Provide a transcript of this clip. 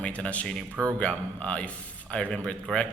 Maintenance Training Program, if I remember it correctly.